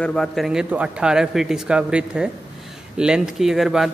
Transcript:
अगर बात करेंगे तो 18 फीट इसका विड्थ है। लेंथ की अगर बात